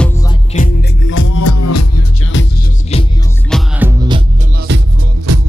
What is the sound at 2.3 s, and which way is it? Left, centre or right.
Music, left.